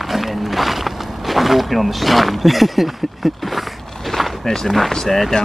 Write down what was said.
And then walking on the snow. There's the mats there down.